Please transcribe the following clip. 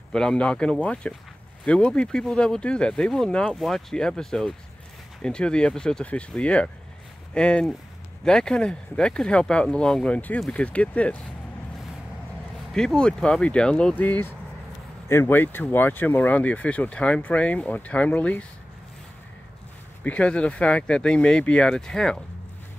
But I'm not going to watch them. There will be people that will do that. They will not watch the episodes until the episodes officially air. And that could help out in the long run too, because get this. People would probably download these and wait to watch them around the official time frame or time release because of the fact that they may be out of town.